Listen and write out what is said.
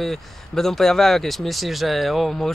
będą pojawiały jakieś myśli, że o,